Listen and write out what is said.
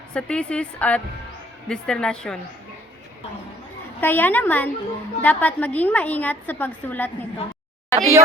Sa thesis at disertasyon. Kaya naman, dapat maging maingat sa pagsulat nito.